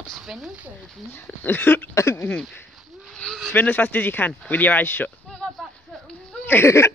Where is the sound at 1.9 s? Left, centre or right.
Left.